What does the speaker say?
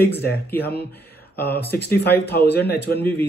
Fixed है कि हम 65,000 H-1B।